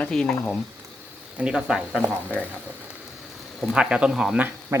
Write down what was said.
นาทีหนึ่งผม อันนี้ก็ใส่ต้นหอมไปเลยครับผม ผัดกับต้นหอมนะไม่